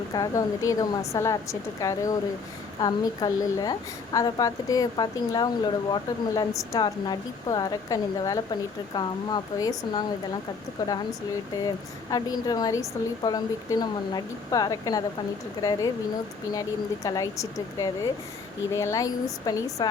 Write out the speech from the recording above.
அதுக்காக வந்துட்டு ஏதோ மசாலா அரைச்சிட்ருக்காரு ஒரு அம்மி கல்லில். அதை பார்த்துட்டு, பார்த்தீங்களா உங்களோட water Milan star நடிப்பு அரக்கன் இந்த வேலை பண்ணிகிட்ருக்கான், அம்மா அப்போவே சொன்னாங்க இதெல்லாம் கற்றுக்கடான்னு சொல்லிட்டு அப்படின்ற மாதிரி சொல்லி புலம்பிக்கிட்டு நம்ம நடிப்பு அரக்கன் அதை பண்ணிகிட்ருக்கிறாரு. வினோத் பின்னாடி இருந்து கலாய்ச்சிட்ருக்கிறாரு. இதையெல்லாம் யூஸ் பண்ணி.